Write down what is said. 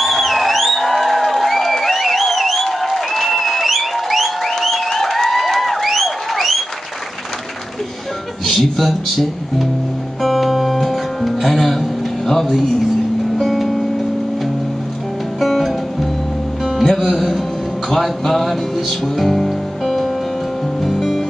She floats in and out of the ether, never quite part of this world.